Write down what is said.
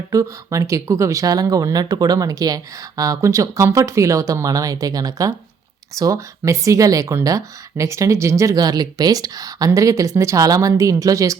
మనకి ఎక్కువగా విశాలంగా ఉన్నట్టు కూడా మనకి కొంచెం కంఫర్ట్ ఫీల్ అవుతాం మనమైతే గనక. సో, మెస్సీగా లేకుండా. నెక్స్ట్ అండి ginger garlic paste. అందరికీ తెలిసిందే, చాలామంది ఇంట్లో.